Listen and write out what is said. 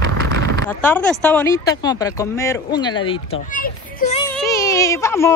La tarde está bonita como para comer un heladito. Sí, vamos.